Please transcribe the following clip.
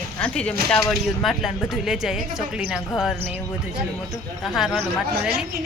આથી જ અમે તાવડિયું ને માટલા ને બધું લઈ જાય, ચોકલીના ઘર ને એવું બધું જૂનું મોટું. તો હારું, હાલો, માટલું લઈ લઈ.